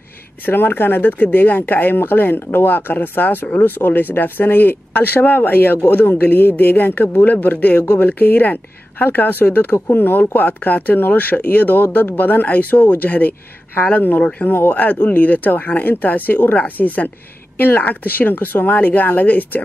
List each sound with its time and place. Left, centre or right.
0.5 s speech: left